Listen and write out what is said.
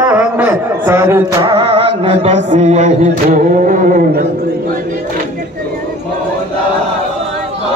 में सरतान बस यही बोल।